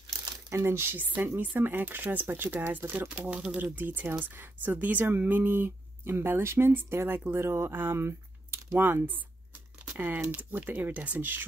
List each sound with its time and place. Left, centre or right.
0.5 s speech: right
0.9 s speech: right
3.1 s speech: right
3.7 s speech: right
7.7 s speech: right
11.1 s speech: right